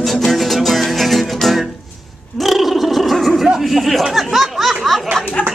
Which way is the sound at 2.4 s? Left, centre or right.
Centre.